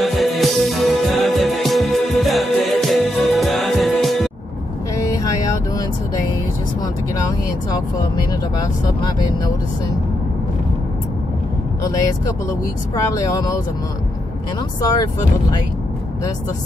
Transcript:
Hey, how y'all doing today? Just wanted to get on here and talk for a minute about something I've been noticing the last couple of weeks, probably almost a month. And I'm sorry for the light. That's the